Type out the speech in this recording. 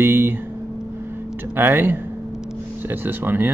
B to A, so that's this one here.